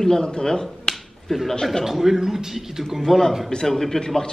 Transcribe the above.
Là à l'intérieur, fais le lâcher. Ouais, t'as trouvé l'outil qui te convenait. Voilà, mais ça aurait pu être le marketing.